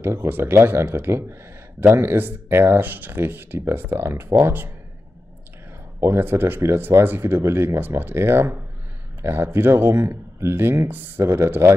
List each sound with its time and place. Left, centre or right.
0.0 s speech: right
5.9 s speech: right